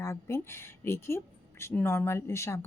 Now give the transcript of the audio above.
রাখবেন, রেখে normal shampoo.